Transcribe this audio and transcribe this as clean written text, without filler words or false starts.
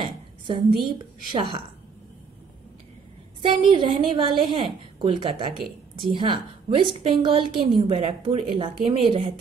Sandeep Shah. Sandy रहने वाले हैं कोलकाता के। जी हाँ, वेस्ट बंगाल के न्यू बैरकपुर इलाके में रहते।